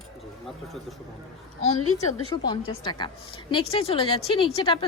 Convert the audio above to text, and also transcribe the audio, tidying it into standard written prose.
জি, মাত্র 1450। অনলি 1450 টাকা। নেক্সটে চলে যাচ্ছি। নেক্সট যেটা আপনার।